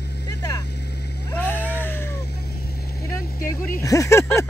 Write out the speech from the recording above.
됐다. 이런 개구리.